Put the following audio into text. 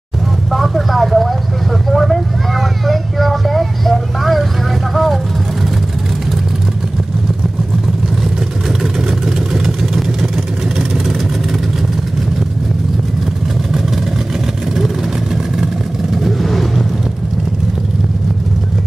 Sponsored by Gillespie Performance. Alan French, you're on deck. Eddie Myers, you're in the hole.